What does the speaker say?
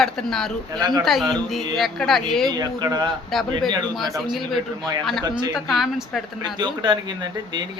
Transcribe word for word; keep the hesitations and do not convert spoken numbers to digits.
కడుతున్నారు, ఎంత అయింది, ఎక్కడ, ఏ ఊరు, డబుల్ బెడ్రూమా, సింగిల్ బెడ్రూమ్ అని అంత కామెంట్స్ పెడుతున్నారు. ప్రతి ఒక్కటానికి ఏంటంటే దేనికి.